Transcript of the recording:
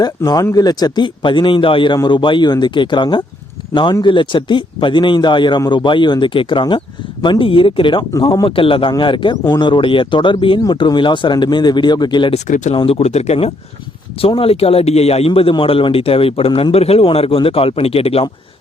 4,15,000 ரூபாய் வந்து கேட்குறாங்க. 4,15,000 ரூபாய் வந்து கேட்குறாங்க. வண்டி இருக்கிற இடம் நாமக்கல்ல தாங்க இருக்குது. ஓனருடைய தொடர்பு எண் மற்றும் விலாசம் ரெண்டுமே இந்த வீடியோக்கு கீழே டிஸ்கிரிப்ஷனில் வந்து கொடுத்துருக்கேங்க. சோனாலிக்கால DI 50 model வண்டி தேவைப்படும் நண்பர்கள் ஓனருக்கு வந்து கால் பண்ணி கேட்டுக்கலாம்.